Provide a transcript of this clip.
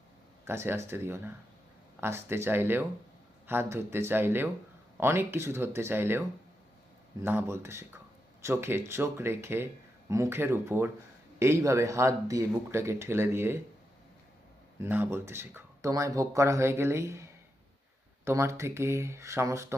কাছে আসতে দিও না। আসতে চাইলেও, হাত ধরতে চাইলেও, অনেক কিছু ধরতে চাইলেও না বলতে শেখো। চোখে চোখ রেখে মুখের উপর এইভাবে হাত দিয়ে বুকটাকে ঠেলে দিয়ে না বলতে শেখো। তোমায় ভোগ করা হয়ে গেলেই তোমার থেকে সমস্ত।